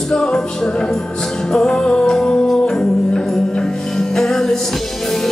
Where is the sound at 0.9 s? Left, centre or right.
Centre.